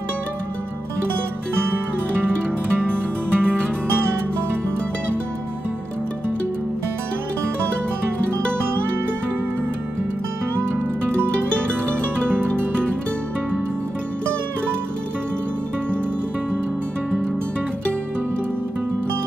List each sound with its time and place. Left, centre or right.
1.6 s music: right
2.9 s music: centre
12.2 s music: right